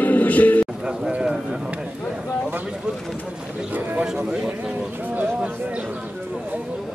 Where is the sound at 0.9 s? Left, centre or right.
Right.